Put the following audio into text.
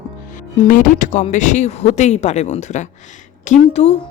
Merit কম বেশি হতেই পারে বন্ধুরা, কিন্তু।